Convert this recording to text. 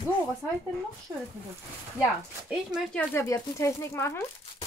So, was habe ich denn noch Schönes mit? Ja, ich möchte ja Serviettentechnik machen.